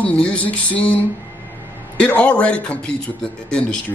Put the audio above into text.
Music scene, it already competes with the industry.